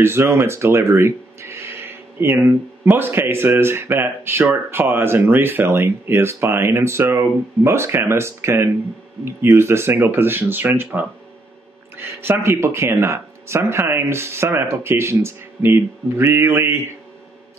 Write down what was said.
Resume its delivery. In most cases, that short pause in refilling is fine, and so most chemists can use the single position syringe pump. Some people cannot. Sometimes some applications need really